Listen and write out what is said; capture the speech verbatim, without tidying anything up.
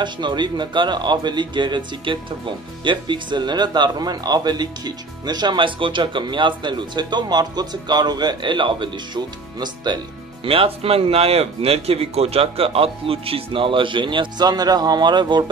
Շնորհիվ նկարը ավելի գեղեցիկ է թվում և պիքսելները դառնում են ավելի քիչ։ Նշեմ, այս կոճակը միացնելուց հետո մարտկոցը կարող է էլ ավելի շուտ նստել։ Միացնում ենք նաև ներքևի կոճակը «Отлучить наложение»։ Սա նրա համար է, որ։